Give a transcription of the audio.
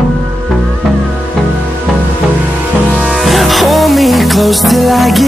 Hold me close till I get.